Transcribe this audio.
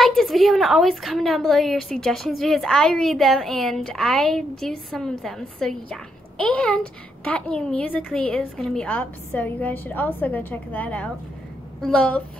Like this video and always comment down below your suggestions because I read them and I do some of them. So yeah. And that new Musical.ly is going to be up, so you guys should also go check that out. Love.